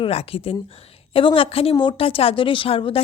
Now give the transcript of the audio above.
রাখিতেন এবং একখানি মোটা চাদরে সর্বদা।